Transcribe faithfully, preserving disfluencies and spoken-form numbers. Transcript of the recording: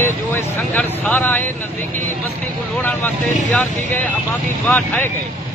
जो है संघड़ सारा है नजदीकी बस्ती को लोड़न वास्ते तैयार थी गए, आबादी बाहर ढाए गए।